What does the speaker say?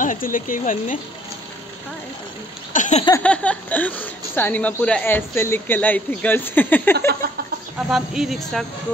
हजुरले केही भन्ने? सानीमा पूरा ऐसे लिख के लाई थी घर से। अब हम ई रिक्शा को।